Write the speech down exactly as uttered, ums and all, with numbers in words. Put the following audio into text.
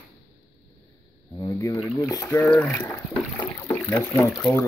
I'm gonna give it a good stir. And that's gonna coat